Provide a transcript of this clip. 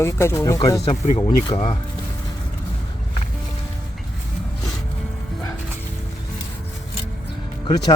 여기까지 오니까. 여기까지 짠뿌리가 오니까. 그렇지.